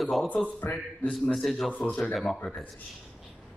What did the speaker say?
Has also spread this message of social democratization.